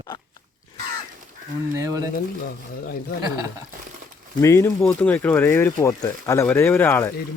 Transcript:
മീനും പോത്തും കഴിക്കണ ഒരേ ഒരു പോത്ത്, അല്ല ഒരേ ഒരാള്.